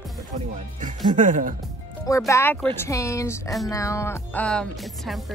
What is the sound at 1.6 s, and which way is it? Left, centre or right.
Speech, centre.